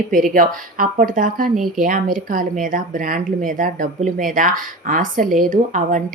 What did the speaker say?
పెరిగావు. అప్పటిదాకా నీకే అమెరికాల మీద, బ్రాండ్ల మీద, డబ్బుల మీద ఆశ లేదు. అవంటే.